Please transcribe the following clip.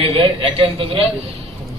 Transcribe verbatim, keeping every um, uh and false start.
ಇದೆ. ಯಾಕೆ ಅಂತಂದ್ರೆ.